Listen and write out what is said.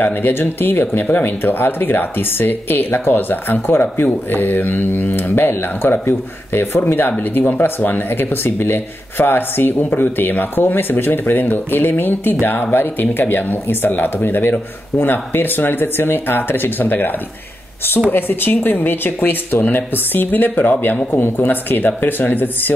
Di aggiuntivi, alcuni a pagamento, altri gratis. E la cosa ancora più bella, ancora più formidabile di OnePlus One è che è possibile farsi un proprio tema, come semplicemente prendendo elementi da vari temi che abbiamo installato, quindi davvero una personalizzazione a 360 gradi. Su S5 invece questo non è possibile, però abbiamo comunque una scheda personalizzazione.